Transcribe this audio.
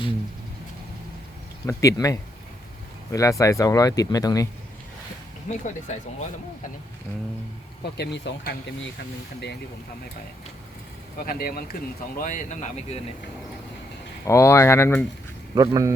มันติดไหม เวลาใส่200ติดไหมตรงนี้ ไม่ค่อยได้ใส่200แล้วมั้งคันนี้ อืม เพราะแกมีสองคันแกมีคันหนึ่งคันแดงที่ผมทำให้ไปเพราะคันแดงมันขึ้น200น้ำหนักไม่เกินเนี่ย อ๋อไอ้คันนั้นมันรถมัน